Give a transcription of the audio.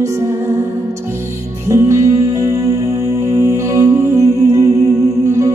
At peace.